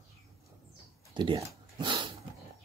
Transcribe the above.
Itu dia.